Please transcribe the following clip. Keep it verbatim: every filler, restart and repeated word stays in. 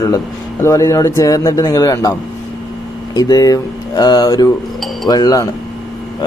അതുപോലെ ഇതിനോട് ചേർന്നിട്ട് നിങ്ങൾ കണ്ടാം, ഇത് ആ, ഒരു വെള്ളമാണ്.